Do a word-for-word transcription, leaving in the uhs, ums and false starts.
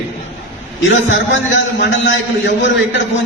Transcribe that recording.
ఈరోజు సర్పంచ్ గారు, మండల నాయకులు ఎవరు ఎక్కడ ఫోన్.